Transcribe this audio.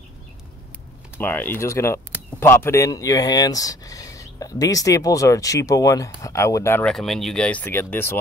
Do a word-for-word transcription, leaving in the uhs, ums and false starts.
All right, you're just gonna pop it in your hands. These staples are a cheaper one. I would not recommend you guys to get this one.